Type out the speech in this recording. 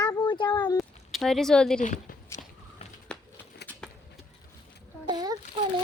പൂച്ച വന്നു. വരൂ സോദരി.